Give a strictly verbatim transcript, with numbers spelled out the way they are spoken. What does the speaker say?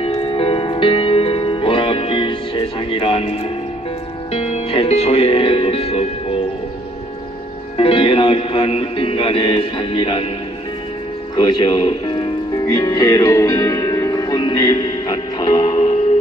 오락기 세상이란 태초에 없었고 연약한 인간의 삶이란 그저 위태로운 꽃잎 같아.